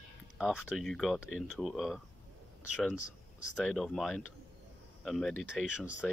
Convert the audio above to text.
After you got into a trance state of mind, a meditation state.